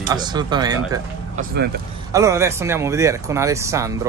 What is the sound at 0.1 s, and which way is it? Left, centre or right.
Speech, centre.